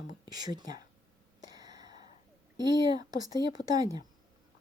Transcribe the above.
Щодня. І постає питання.